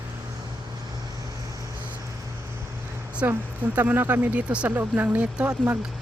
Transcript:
So, punta muna kami dito sa loob ng Nito at mag